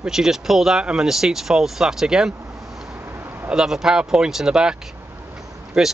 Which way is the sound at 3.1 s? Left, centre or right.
Right.